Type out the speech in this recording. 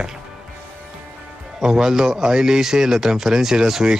Osvaldo, ahí le hice la transferencia a su hija.